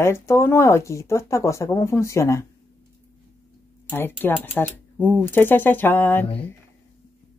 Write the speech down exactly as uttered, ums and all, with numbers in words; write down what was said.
A ver, todo nuevo aquí, toda esta cosa, cómo funciona. A ver qué va a pasar. Uh, cha, cha, cha, chan.